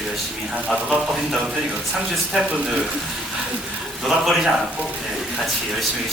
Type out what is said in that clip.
열심히 한, 노닥거린다고 표현이 상주 스태프분들 노닥거리지 않았고, 네, 같이 열심히.